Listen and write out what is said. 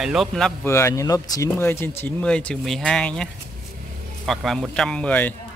Lốp lắp vừa như lốp 90 trên 90 trừ 12 nhé, hoặc là 110.